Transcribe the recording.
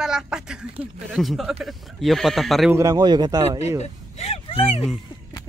Las patas, pero yo. Y yo patas para arriba un gran hoyo que estaba ahí.